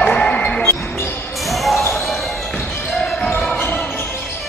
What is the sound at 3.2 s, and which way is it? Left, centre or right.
Basketball bounce, centre.